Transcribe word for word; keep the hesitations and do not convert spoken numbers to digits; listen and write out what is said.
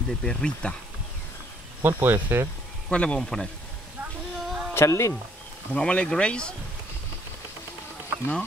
De perrita. ¿Cuál puede ser? ¿Cuál le podemos poner? Charlene. Pongámosle Grace. ¿No?